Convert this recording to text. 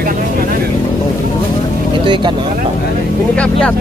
Itu ikan apa? Ini kapiat.